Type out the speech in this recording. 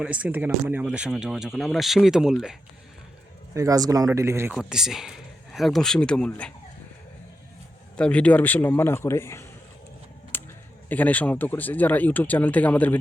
Screen থেকে number নিয়ে আমাদের সঙ্গে যোগাযোগ করুন। আমরা সীমিত মূল্যে এই গাছগুলো আমরা ডেলিভারি করতেছি, একদম সীমিত মূল্যে। তাই ভিডিও আর বেশি লম্বা না করে এখানে সমাপ্ত করেছি। যারা ইউটিউব চ্যানেল থেকে আমাদের।